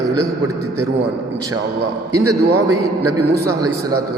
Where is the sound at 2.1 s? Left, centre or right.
Right.